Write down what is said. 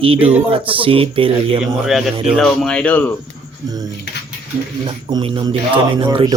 Ido at si Villamor, mga idol. Kilaw, mga idol. Uminom din kami ng Red.